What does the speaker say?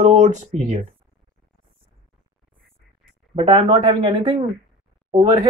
Roads period. But I am not having anything over here.